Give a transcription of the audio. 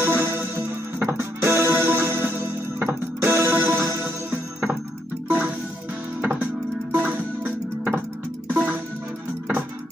(no speech)